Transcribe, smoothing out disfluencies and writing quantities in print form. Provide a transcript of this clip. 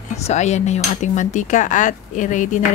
So, ayan na yung ating mantika at i-ready na.